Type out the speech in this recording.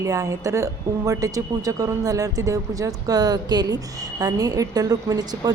आहे. तर उंबरठ्याची पूजा करून झाल्यावरती देवपूजा केली आणि विठ्ठल रुक्मिणीची पण.